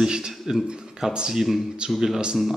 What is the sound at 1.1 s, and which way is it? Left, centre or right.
Speech, right.